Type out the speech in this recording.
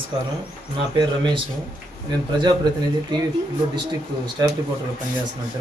నమస్కారం, నా పేరు రమేష్. నేను ప్రజాప్రతినిధి టీవీలో డిస్టిక్ స్టాఫ్ రిపోర్టర్గా పనిచేస్తున్నాను.